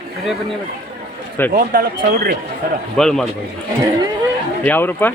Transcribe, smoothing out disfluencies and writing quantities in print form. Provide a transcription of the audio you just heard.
ಸರಿ. ಹೋಮ್ ತಾಲೂಕು ಸೌಡ್ರಿ ಸರ. ಬಳ್ ಮಾಡ್ಬೋದು. ಯಾವ್ರಪ್ಪ?